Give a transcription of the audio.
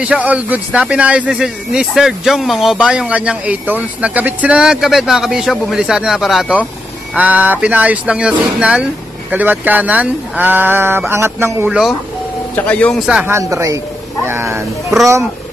Kabisyo, all goods na. Pinayos ni Sir Jong Mangoba yung kanyang 8 tones. Nagkabit sila na nagkabit mga kabisyo. Bumili sa atin ng aparato. Pinayos lang yung signal, kaliwat kanan, angat ng ulo, tsaka yung sa handbrake. Yan. From